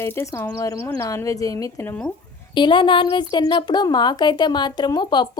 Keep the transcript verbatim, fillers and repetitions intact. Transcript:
అయితే సోమవారము non veg ఏమీ తినము. ఇలా నాన్ వెజ్ తిన్నప్పుడు మాకైతే మాత్రము పప్పు.